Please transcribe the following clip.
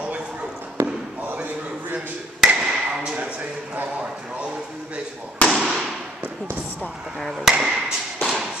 All the way through. All the way through. Finish it. That's how you hit the ball hard. Get all the way through the baseball. He was stopping earlier.